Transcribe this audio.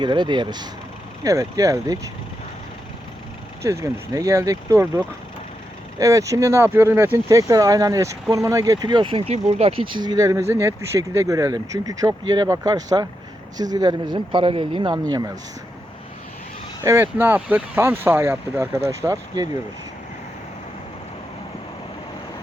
Değeriz. Evet, geldik. Çizginin üstüne geldik, durduk. Evet, şimdi ne yapıyoruz Metin? Tekrar aynanı eski konumuna getiriyorsun ki buradaki çizgilerimizi net bir şekilde görelim. Çünkü çok yere bakarsa çizgilerimizin paralelliğini anlayamayız. Evet, ne yaptık? Tam sağ yaptık arkadaşlar. Geliyoruz.